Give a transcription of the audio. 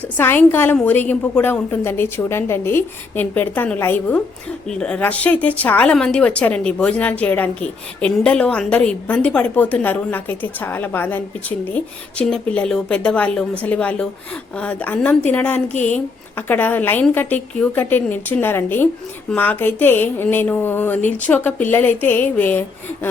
సాయంకాలం ఊరేగింపు కూడా ఉంటుందండి. చూడండి, నేను పెడతాను లైవ్. రష్ అయితే చాలా మంది వచ్చారండి భోజనాలు చేయడానికి. ఎండలో అందరూ ఇబ్బంది పడిపోతున్నారు. నాకైతే చాలా బాధ అనిపించింది. చిన్నపిల్లలు, పెద్దవాళ్ళు, ముసలి వాళ్ళు అన్నం తినడానికి అక్కడ లైన్ కట్టి క్యూ కట్టి నిల్చున్నారండి. మాకైతే నేను నిల్చోక పిల్లలైతే.